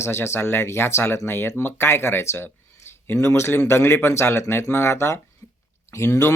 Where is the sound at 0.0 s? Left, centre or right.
Left.